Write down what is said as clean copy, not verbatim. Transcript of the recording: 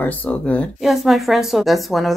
Are so good. Yes, my friends, so that's one of